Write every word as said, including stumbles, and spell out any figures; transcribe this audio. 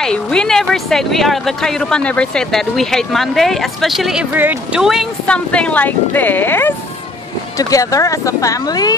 Hey, we never said, we are the Kairupan never said that we hate Monday, especially if we're doing something like this together as a family.